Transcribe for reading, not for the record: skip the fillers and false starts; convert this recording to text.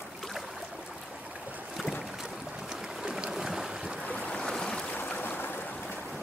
(no speech)